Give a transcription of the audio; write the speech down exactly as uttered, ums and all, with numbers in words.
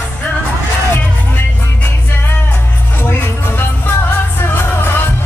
Yetmedi bize uykudan bazı.